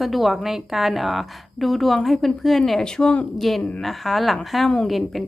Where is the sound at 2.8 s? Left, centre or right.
Centre.